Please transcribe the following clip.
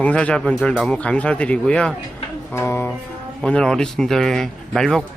봉사자분들 너무 감사드리고요. 오늘 어르신들 말복.